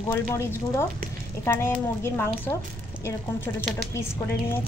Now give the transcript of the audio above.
গোলমরিচ গুঁড়ো। এখানে মুরগির মাংস এরকম ছোট ছোট পিস করে নিয়েছি।